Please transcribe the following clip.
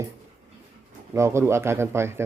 เราก็ดูอาการกันไปนะ